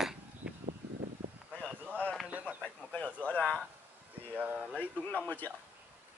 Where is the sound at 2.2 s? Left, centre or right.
Right.